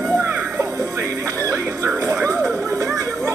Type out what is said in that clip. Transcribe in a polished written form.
Pulsating laser light.